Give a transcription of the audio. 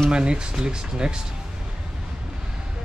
My next list next.